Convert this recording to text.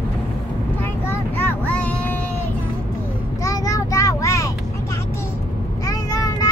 Don't go that way. Don't go that way. Don't go.